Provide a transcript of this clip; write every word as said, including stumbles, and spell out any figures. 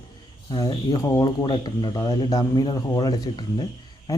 ഈ ഹോൾ കൂടെ ഇട്ടിട്ടുണ്ട് കേട്ടോ. അതായത് ഡമ്മിയിലൊരു ഹോൾ അടിച്ചിട്ടുണ്ട്.